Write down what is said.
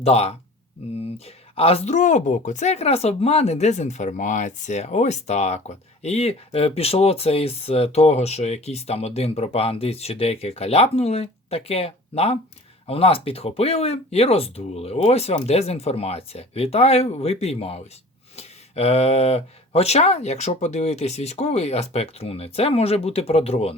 Да. А з другого боку, це якраз обман і дезінформація. Ось так от. І пішло це із того, що якийсь там один пропагандист чи декілька ляпнули таке, да? А у нас підхопили і роздули. Ось вам дезінформація. Вітаю, ви піймались. Хоча, якщо подивитись військовий аспект руни, це може бути про дрони.